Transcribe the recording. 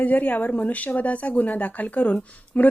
यावर मनुष्यवधाचा गुन्हा दाखल करून.